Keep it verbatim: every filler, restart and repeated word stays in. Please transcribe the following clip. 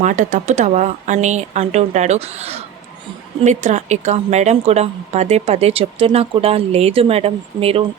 మాట తప్పుతావా అని అంటూ ఉంటాడు మిత్ర. ఇక మేడం కూడా పదే పదే చెప్తున్నా కూడా లేదు మేడం, మీరు.